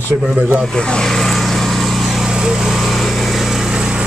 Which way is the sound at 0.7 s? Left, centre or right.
Centre.